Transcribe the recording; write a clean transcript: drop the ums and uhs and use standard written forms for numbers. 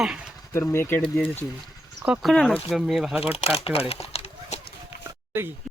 তোর মেয়ে কেটে দিয়েছে চুল। কখনো না। তোর মেয়ে ভালো করে কাটতে পারে। দেখি।